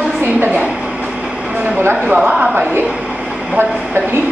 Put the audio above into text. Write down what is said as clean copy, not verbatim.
Saint again. उन्होंने बोला कि बाबा आप आइए, बहुत तकलीफ।